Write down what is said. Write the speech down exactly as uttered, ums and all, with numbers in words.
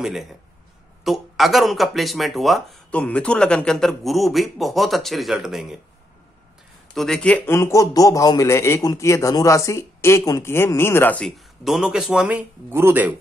मिले हैं। तो अगर उनका प्लेसमेंट हुआ तो मिथुन लगन के अंदर गुरु भी बहुत अच्छे रिजल्ट देंगे। तो देखिए उनको दो भाव मिले, एक उनकी है धनु राशि, एक उनकी है मीन राशि, दोनों के स्वामी गुरुदेव।